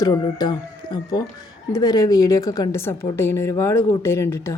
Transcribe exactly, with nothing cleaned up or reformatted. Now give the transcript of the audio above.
ഇത്രേ ഉള്ളൂ കേട്ടോ. അപ്പോൾ ഇതുവരെ വീഡിയോ ഒക്കെ കണ്ട് സപ്പോർട്ട് ചെയ്യുന്ന ഒരുപാട് കൂട്ടുകാരുണ്ട് കേട്ടോ.